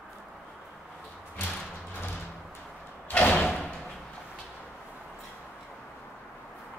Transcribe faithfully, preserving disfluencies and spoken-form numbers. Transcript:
(no speech)